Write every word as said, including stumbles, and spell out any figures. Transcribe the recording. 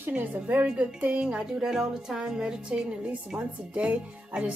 Is a very good thing. I do that all the time, meditating at least once a day. I just